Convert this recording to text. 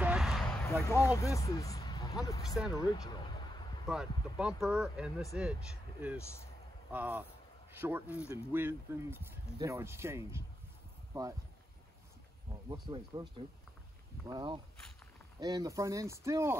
Like all this is 100% original, but the bumper and this edge is shortened and width and you know, it's changed. But well, it looks the way it's supposed to. Well, and the front end still